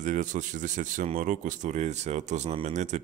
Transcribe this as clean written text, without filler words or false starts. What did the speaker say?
1967 року створюється ото знамените.